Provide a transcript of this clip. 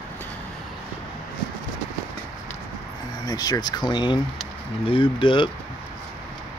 Make sure it's clean and lubed up.